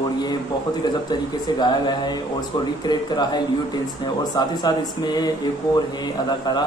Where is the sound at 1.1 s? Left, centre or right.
Centre.